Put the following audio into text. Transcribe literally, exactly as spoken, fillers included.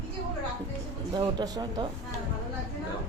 দাও, ওটার সময় তো।